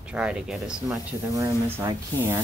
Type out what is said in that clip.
Try to get as much of the room as I can.